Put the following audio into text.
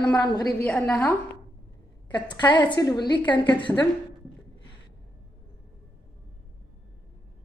المرأة المغربية انها كتقاتل واللي كان كتخدم.